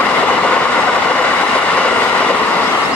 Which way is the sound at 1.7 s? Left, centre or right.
Left.